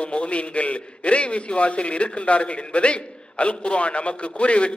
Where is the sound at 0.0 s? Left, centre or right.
Left.